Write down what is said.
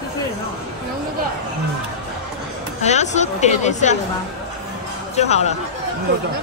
好像是点一下就好了。